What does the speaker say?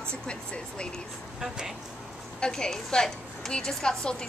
Consequences, ladies. Okay. Okay, but we just got sold these.